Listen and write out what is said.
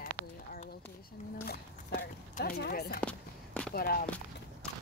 Exactly our location, you know. Sorry. That's awesome. But.